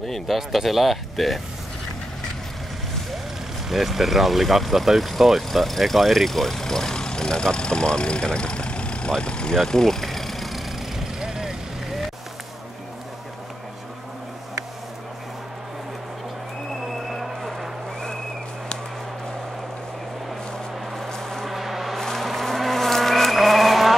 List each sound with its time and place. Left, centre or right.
0.0 s speech: centre
3.6 s speech: centre
9.6 s vehicle: centre
11.1 s vehicle: centre
16.8 s a sound: centre
20.9 s cattle: centre